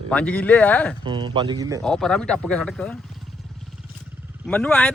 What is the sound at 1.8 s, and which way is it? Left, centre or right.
Speech, centre.